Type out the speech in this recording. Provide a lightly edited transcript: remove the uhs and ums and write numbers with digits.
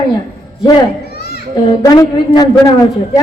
જે ગણિત વિજ્ઞાન ભણાવે છે.